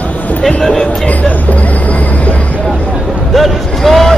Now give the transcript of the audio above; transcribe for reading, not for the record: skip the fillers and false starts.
In the new kingdom. There is joy.